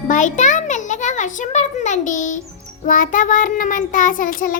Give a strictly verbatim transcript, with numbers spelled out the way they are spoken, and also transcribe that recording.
బయట మెల్లగా వర్షం పడుతుందండి. వాతావరణం అంతా చల్లచల్ల.